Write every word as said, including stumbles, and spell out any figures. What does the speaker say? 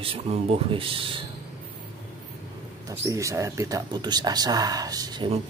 Wis mbuh wis. Tapi saya tidak putus asa. Yang